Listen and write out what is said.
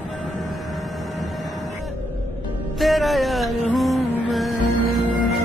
तेरा यार हूँ मैं।